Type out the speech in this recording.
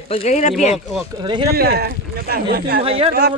Pues ¿querés ir a pie? ¿Querés ir a pie? Ayer estuvimos ayer.